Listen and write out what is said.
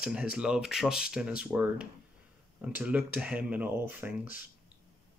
In his love, trust in his word, and to look to him in all things.